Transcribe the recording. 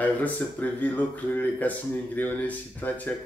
Ai vrut să previi lucrurile ca să ne îngreunezi situația.